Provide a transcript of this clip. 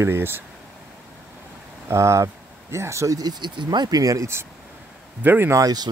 Really is. Yeah, so in my opinion, it's very nicely.